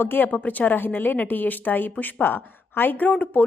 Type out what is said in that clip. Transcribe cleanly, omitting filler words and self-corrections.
ಬಗ್ಗೆ ಅಪಪ್ರಚಾರ ಹಿನ್ನೆಲೆ ನಟಿ ಯಶ್ ತಾಯಿ ಪುಷ್ಪ ಹೈಗ್ರೌಂಡ್.